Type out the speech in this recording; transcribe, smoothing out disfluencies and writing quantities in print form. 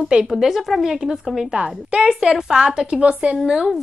Tempo? Deixa pra mim aqui nos comentários. Terceiro fato é que você não